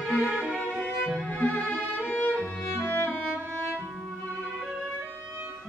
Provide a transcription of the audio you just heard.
(no speech)